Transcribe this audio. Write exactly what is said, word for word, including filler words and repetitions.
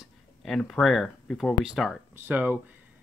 and prayer before we start. So.